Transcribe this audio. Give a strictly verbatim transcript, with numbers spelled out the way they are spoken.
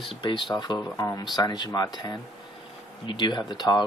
This is based off of um, CyanogenMod ten. You do have the toggle.